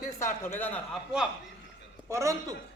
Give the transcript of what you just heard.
साठवले जाणार आपोआप. परंतु.